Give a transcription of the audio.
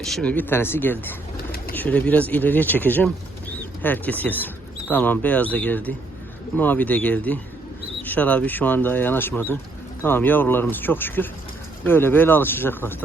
Şimdi bir tanesi geldi. Şöyle biraz ileriye çekeceğim. Herkes yesin. Tamam, beyaz da geldi. Mavi de geldi. Şarabi şu anda yanaşmadı. Tamam, yavrularımız çok şükür böyle böyle alışacaklar.